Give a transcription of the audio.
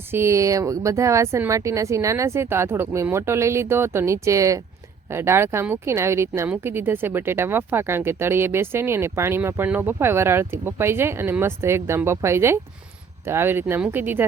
પછી બધા વાસણ માટીના છે, નાના છે, તો આ થોડોક મેં મોટો લઈ લીધો. તો નીચે ડાળખા મૂકીને આવી રીતના મૂકી દીધા છે બટેટા બફા, કારણ કે તળિયે બેસે નહીં અને પાણીમાં પણ ન બફાય, વરાળથી બફાઈ જાય અને મસ્ત એકદમ બફાઈ જાય. તો આવી રીતના મૂકી દીધા.